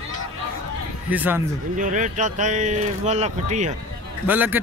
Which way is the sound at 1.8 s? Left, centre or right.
Right.